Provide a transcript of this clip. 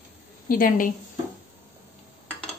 ఇదండి.